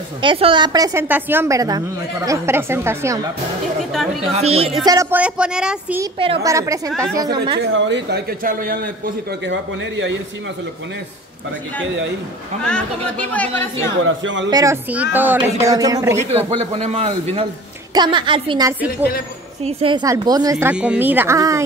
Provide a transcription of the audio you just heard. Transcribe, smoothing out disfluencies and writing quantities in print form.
Eso da presentación, ¿verdad? Es presentación. Es que está rico. Sí, y se lo puedes poner así, pero para presentación nomás. No se le eches ahorita, hay que echarlo ya en el depósito que se va a poner y ahí encima se lo pones para que quede ahí. Ah, como tipo de decoración. Decoración al último. Pero sí, todo les quedó bien rico. Un poquito y después le ponemos al final. Cama, al final sí se salvó nuestra comida. Ay.